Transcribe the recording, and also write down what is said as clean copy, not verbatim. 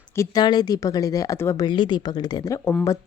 ಹಿತ್ತಾಳೆ ದೀಪಗಳಿದೆ ಅಥವಾ ಬೆಳ್ಳಿ ದೀಪಗಳಿದೆ ಅಂದರೆ 9.